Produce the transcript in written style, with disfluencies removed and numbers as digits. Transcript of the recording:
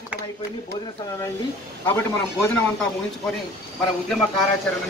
అయిపోయింది, భోజన సమయం అయింది. కాబట్టి మనం భోజనం అంతా ముగించుకొని మన ఉద్యమ కార్యాచరణ.